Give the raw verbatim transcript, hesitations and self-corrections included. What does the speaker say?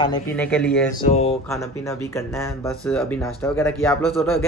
खाने पीने के लिए। सो खाना पीना भी करना है, बस अभी नाश्ता वगैरह किया। आप लोग सोच रहे।